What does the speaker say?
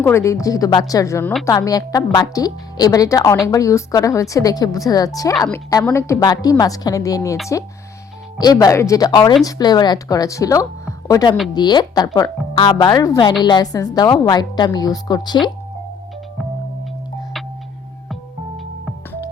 করে দিই যেহেতু বাচ্চার জন্য। তো আমি একটা বাটি, এবার এটা অনেকবার ইউজ করা হয়েছে দেখে বোঝা যাচ্ছে, আমি এমন একটি বাটি মাঝখানে দিয়ে নিয়েছি। এবার যেটা orange flavour add করা ছিল ওটা আমি দিয়ে তারপর আবার ভ্যানিলা এসেন্স দেওয়া হোয়াইটটা আমি ইউজ করছি।